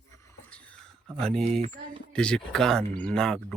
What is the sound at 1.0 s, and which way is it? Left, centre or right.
Speech, centre.